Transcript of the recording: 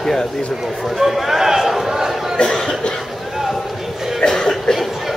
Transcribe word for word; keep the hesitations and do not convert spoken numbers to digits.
Yeah, these are both freshmen.